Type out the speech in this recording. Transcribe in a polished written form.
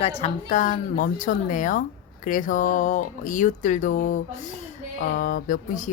잠깐 멈췄네요. 그래서 이웃들도 몇 분씩.